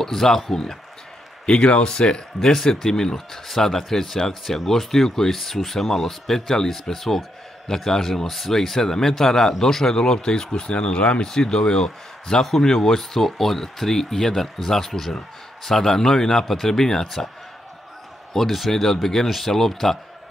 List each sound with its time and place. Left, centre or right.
0.0 s speech: centre
1.4 s speech: left
2.5 s speech: centre; by 11.2 s left
11.2 s speech: left
18.3 s a man's voice: centre
19.2 s speech: centre